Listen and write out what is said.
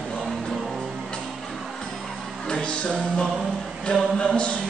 网络？为什么要那虚？